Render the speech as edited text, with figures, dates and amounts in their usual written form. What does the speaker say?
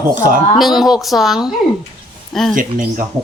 62 162 เออ 71 กับ